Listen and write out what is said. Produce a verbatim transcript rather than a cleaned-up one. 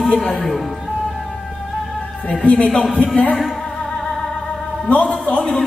คิดอะไรอยู่ เสด็จพี่ไม่ต้องคิดแล้ว น้องทั้งสองอยู่ตรง